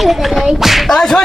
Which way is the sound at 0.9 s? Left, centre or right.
Centre.